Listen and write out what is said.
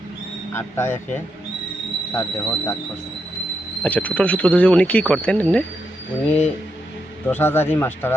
8:01 তার দেহ ত্যাগ করছে। আচ্ছা, টুটন সূত্রধর উনি কি করতেন এমনি? উনি 10,000ই মাস্টার।